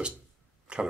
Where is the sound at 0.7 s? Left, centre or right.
Right.